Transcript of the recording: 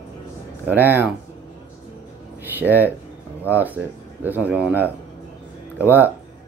Go down. Shit. I lost it. This one's going up. Go up.